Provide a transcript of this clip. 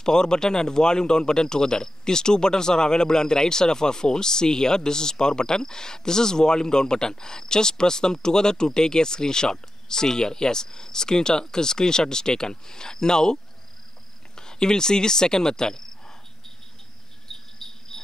Power button and volume down button together. These two buttons are available on the right side of our phone. See here, this is power button, this is volume down button. Just press them together to take a screenshot. See here, yes, screenshot is taken. Now you will see the second method.